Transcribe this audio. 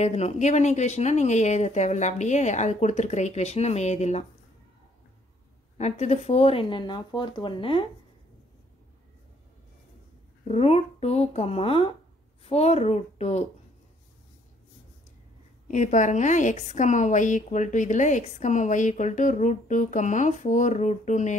எழுதணும். கிவன் ஈக்குவேஷனாக நீங்கள் எழுத தேவையில்ல, அப்படியே அது கொடுத்துருக்குற ஈக்குவேஷன் நம்ம எழுதிடலாம். அடுத்தது 4 என்னென்னா, ஃபோர்த் ஒன்று root 2 comma 4 root 2. இது பாருங்கள், x comma y equal to, இதில் x comma y equal to root 2 comma 4 root 2ன்னு.